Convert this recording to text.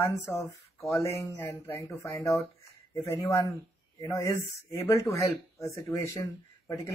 Months of calling and trying to find out if anyone is able to help a situation, particularly.